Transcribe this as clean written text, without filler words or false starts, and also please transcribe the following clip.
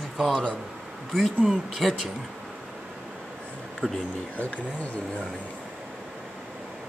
They call it a Breton kitchen. Pretty neat looking, isn't it?